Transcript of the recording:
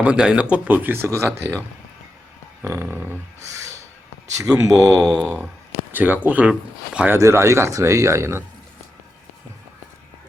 이 아이는 꽃 볼 수 있을 것 같아요. 지금 뭐 제가 꽃을 봐야 될 아이 같은 이 아이는.